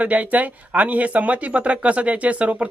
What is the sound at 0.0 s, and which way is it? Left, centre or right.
Speech, right.